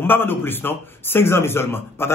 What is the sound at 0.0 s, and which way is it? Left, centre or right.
A man's voice, centre.